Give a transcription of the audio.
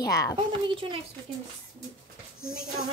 Have. Oh, let me get you a knife so we can make it all.